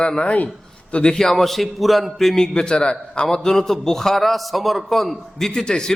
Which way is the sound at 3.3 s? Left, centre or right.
Centre.